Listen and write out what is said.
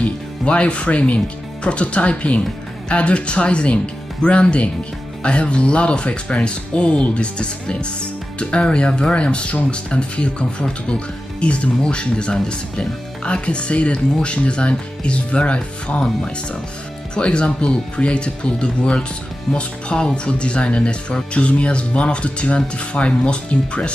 Wireframing, prototyping, advertising, branding. I have a lot of experience in all these disciplines. The area where I am strongest and feel comfortable is the motion design discipline. I can say that motion design is where I found myself. For example, Createpool, the world's most powerful designer network, chose me as one of the 25 most impressive